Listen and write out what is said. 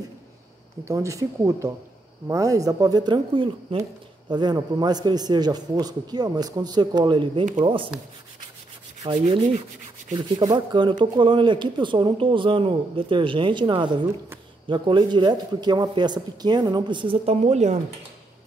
Então dificulta, ó. Mas dá pra ver tranquilo, né? Tá vendo? Por mais que ele seja fosco aqui, ó, mas quando você cola ele bem próximo, aí ele fica bacana. Eu tô colando ele aqui, pessoal, não tô usando detergente, nada, viu? Já colei direto porque é uma peça pequena, não precisa tá molhando.